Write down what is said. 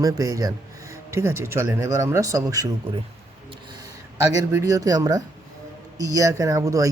পেয়ে যান। ঠিক আছে, চলেন এবার আমরা সবক শুরু করি। আগের ভিডিওতে আমরা ইয়াকা না'বুদু ওয়া।